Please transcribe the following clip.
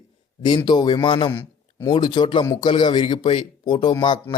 దీంతో విమానం 3 చోట్ల ముక్కలుగా విరిగిపోయి పోటోమాక్